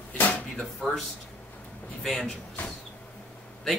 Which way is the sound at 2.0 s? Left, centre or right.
Centre.